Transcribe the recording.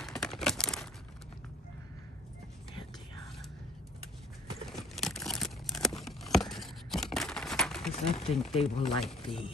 Because I think they will like these.